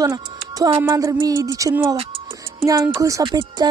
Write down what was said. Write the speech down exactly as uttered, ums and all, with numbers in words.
Tua madre mi dice nuova, neanche sapete.